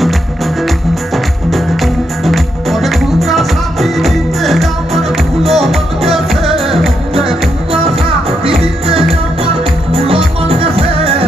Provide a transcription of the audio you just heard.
ওরে কুয়াশা পিড়িতে আমার ফুলো মন গেছে, কুয়াশা পিড়িতে আমার ফুলো মন গেছে।